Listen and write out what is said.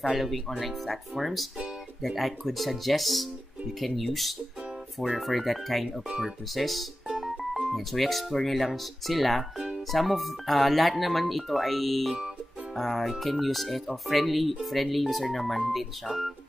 Following online platforms that I could suggest you can use for that kind of purposes. Yan. So, explore nyo lang sila. Some of, lahat naman ito ay you can use it or friendly user naman din siya.